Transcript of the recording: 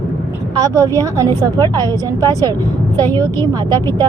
આ ભવ્ય અને સફળ આયોજન પાછળ સહયોગી માતા પિતા.